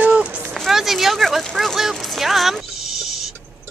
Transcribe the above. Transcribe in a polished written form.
Loops. Frozen yogurt with Froot Loops. Yum. Shh.